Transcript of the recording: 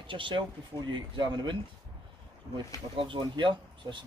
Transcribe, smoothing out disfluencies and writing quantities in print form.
Yourself before you examine the wound. I'm going to put my gloves on here. So this is